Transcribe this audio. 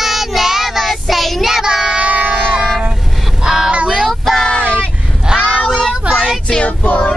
Never say never. I will fight till.